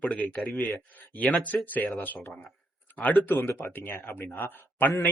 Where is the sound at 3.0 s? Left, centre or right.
Left.